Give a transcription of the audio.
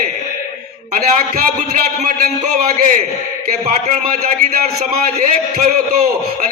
અને આખા ગુજરાતમાં ડંકો વાગે કે પાટણમાં જાગીરદાર સમાજ એક થયો હતો. અને